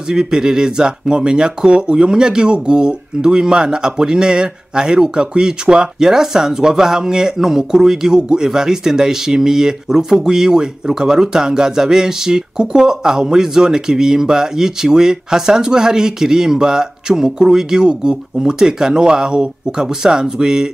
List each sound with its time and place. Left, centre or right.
0.1 s speech: centre